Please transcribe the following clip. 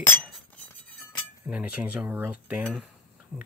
And then it changed over real thin.